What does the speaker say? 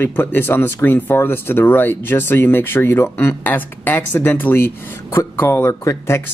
Put this on the screen farthest to the right just so you make sure you don't accidentally quick call or quick text.